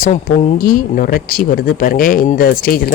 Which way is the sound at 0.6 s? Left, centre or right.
Left.